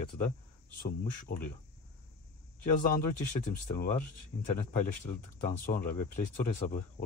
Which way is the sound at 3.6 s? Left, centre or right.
Left.